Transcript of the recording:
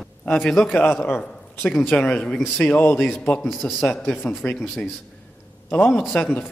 And if you look at our signal generator, we can see all these buttons to set different frequencies. Along with setting the